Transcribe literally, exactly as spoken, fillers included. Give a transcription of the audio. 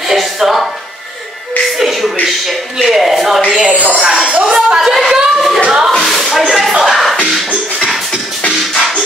Wiesz co? Wstydziłbyś się. Nie, no nie, kochany. Dobra, uciekam! No, chodź.